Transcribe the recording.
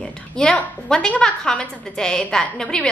You know, one thing about comments of the day that nobody